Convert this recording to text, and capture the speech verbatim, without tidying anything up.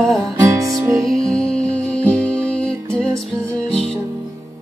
Sweet disposition.